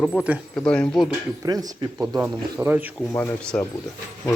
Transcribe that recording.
Роботи кидаємо воду і, в принципі, по даному сарайчику у мене все буде.